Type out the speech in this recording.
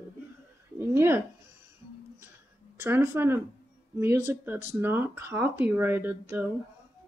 And yeah, trying to find a music that's not copyrighted though.